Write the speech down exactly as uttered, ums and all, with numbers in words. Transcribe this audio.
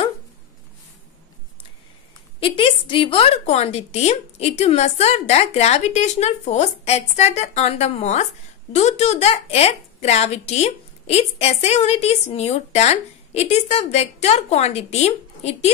It is derived quantity. It measures the gravitational force exerted on the mass due to the earth gravity. Its S I unit is Newton. It is the vector quantity. It is